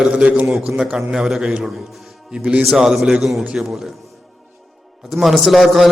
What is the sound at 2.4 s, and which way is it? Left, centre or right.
Speech, right.